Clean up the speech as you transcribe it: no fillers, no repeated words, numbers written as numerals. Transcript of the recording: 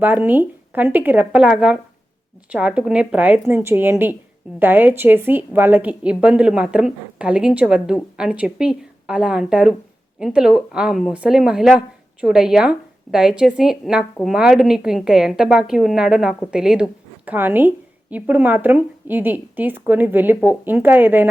వారిని కంటికి రెప్పలాగా చాటుకునే ప్రయత్నం చేయండి. దయచేసి వాళ్ళకి ఇబ్బందులు మాత్రం కలిగించవద్దు అని చెప్పి అలా అంటారు. ఇంతలో ఆ ముసలి మహిళ, చూడయ్యా, దయచేసి నా కుమారుడు నీకు ఇంకా ఎంత బాకీ ఉన్నాడో నాకు తెలియదు, కానీ ఇప్పుడు మాత్రం ఇది తీసుకొని వెళ్ళిపో, ఇంకా ఏదైనా.